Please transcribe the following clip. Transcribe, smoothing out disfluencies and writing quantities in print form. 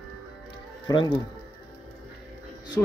Frango.